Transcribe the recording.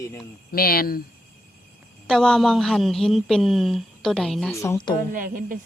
41 แม่น แต่ว่าหม่องหั้นเห็นเป็นตัวใดนะ สองตัว ตอนแรกเห็นเป็น